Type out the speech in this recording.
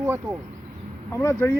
હતો. હમણાં જઈએ.